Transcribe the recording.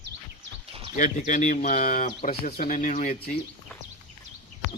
या ठिकाणी प्रशासनाने याची.